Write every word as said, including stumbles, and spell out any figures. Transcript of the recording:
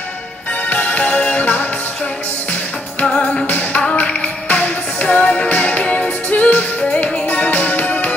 Clock strikes upon the hour and the sun begins to fade.